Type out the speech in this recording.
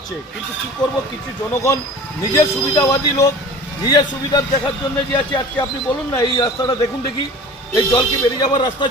কিন্তু কি করব, কিছু জনগণ নিজের সুবিধাবাদী লোক, নিজের সুবিধা দেখার জন্য যে আছে। আজকে আপনি বলুন না, এই রাস্তাটা দেখুন দেখি, এই জল কি বেরিয়ে যাওয়ার রাস্তা?